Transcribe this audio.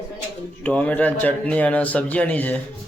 ટોમેટા ચટણી અને સબ્જીની છે.